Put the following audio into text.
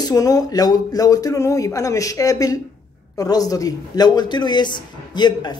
و no، لو قلت له no يبقى أنا مش قابل الرصده دي، لو قلت له yes يبقى.